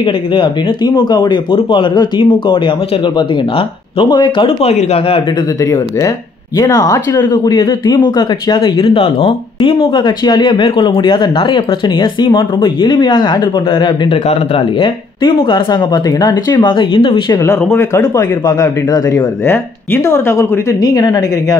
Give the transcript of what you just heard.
கிடைக்குது அப்படின்னு திமுகவுடைய பொறுப்பாளர்கள், திமுகவுடைய அமைச்சர்கள் பார்த்தீங்கன்னா ரொம்பவே கடுப்பாகியிருக்காங்க அப்படின்றது தெரிய வருது. ஏன்னா ஆட்சியில் இருக்கக்கூடியது திமுக கட்சியாக இருந்தாலும் திமுக கட்சியாலேயே மேற்கொள்ள முடியாத நிறைய பிரச்சனையை சீமான் ரொம்ப எளிமையாக ஹேண்டில் பண்றாரு அப்படின்ற காரணத்தினாலேயே திமுக அரசாங்கம் பார்த்தீங்கன்னா நிச்சயமாக இந்த விஷயங்கள்ல ரொம்பவே கடுப்பாகி இருப்பாங்க அப்படின்றத தெரிய வருது. இந்த ஒரு தகவல் குறித்து நீங்க என்ன நினைக்கிறீங்க?